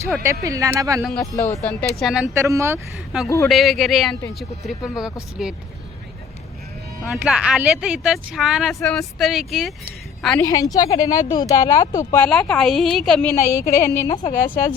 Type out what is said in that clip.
छोट्या पिल्लांना बांधून घातलं होतं आणि त्याच्यानंतर मग घोडे वगैरे आणि त्यांची कुत्री पण बघा कसली आहेत. म्हटलं आले तर इथं छान असं मस्तपैकी. आणि ह्यांच्याकडे ना दुधाला तुपाला काहीही कमी नाही. इकडे ह्यांनी ना सगळ्या अशा.